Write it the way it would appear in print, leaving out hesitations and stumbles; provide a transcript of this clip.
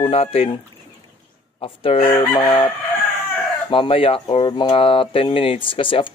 Po natin after mga mamaya or mga 10 minutes kasi after.